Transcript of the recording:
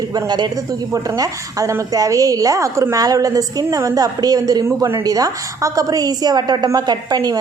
இருக்கு பாருங்க, அதை எடுத்து தூக்கி போட்டுருங்க. அது நமக்கு தேவையே இல்லை. அப்புறம் மேலே உள்ள அந்த ஸ்கின்னை வந்து அப்படியே வந்து ரிமூவ் பண்ண வேண்டியதான். அதுக்கப்புறம் ஈஸியாக வட்ட வட்டமாக கட் பண்ணி.